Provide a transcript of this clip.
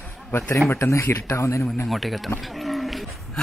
അപ്പോൾ എത്രയും പെട്ടെന്ന് ഇരുട്ടാവുന്നതിന് മുന്നേ അങ്ങോട്ടേക്ക് എത്തണം.